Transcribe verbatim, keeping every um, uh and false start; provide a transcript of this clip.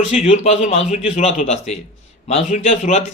दरवर्षी जूनपासून मान्सूनची सुरुवात होत असते. मान्सूनच्या सुरुवातीच्या.